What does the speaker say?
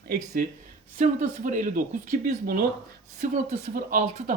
Eksi 0.059 ki biz bunu 0.06 da